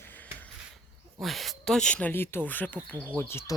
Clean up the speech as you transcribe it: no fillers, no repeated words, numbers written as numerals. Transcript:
Ой, точно літо вже по погоді.